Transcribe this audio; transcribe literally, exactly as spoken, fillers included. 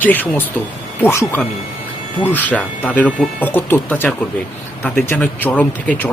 যে সমস্ত পশুকামী পুরুষরা তাদের ওপর অকথ্য অত্যাচার করবে, তাদের যেন চরম থেকে চরম।